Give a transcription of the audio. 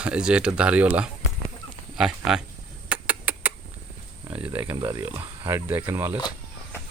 এই যে এটা দাঁড়িওয়ালা, আয় আয়, এই যে দেখেন দাঁড়িওয়ালা, হাইট দেখেন মালের।